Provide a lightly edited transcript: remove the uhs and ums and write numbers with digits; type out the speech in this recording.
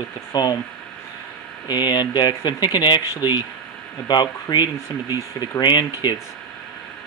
With the foam. And because I'm thinking actually about creating some of these for the grandkids.